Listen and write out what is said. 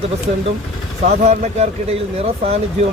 പ്രസിഡന്റും സാധാരണക്കാർക്കിടയിൽ നിറസാന്നിധ്യവും.